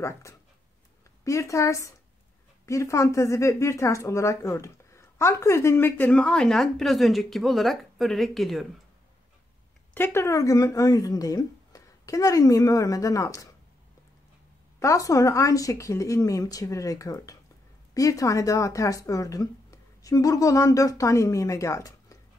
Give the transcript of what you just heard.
Bıraktım. Bir ters, bir fantazi ve bir ters olarak ördüm. Arka yüzden ilmeklerimi aynen biraz önceki gibi olarak örerek geliyorum. Tekrar örgümün ön yüzündeyim. Kenar ilmeğimi örmeden aldım. Daha sonra aynı şekilde ilmeğimi çevirerek ördüm. Bir tane daha ters ördüm. Şimdi burgu olan 4 tane ilmeğime geldim.